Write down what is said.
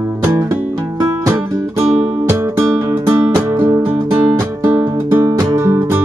(no speech)